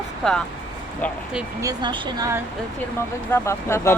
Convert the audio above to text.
Zabawka. No. Ty nie znasz się na firmowych zabawkach. No,